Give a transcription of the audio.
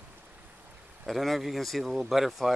I don't know if you can see the little butterfly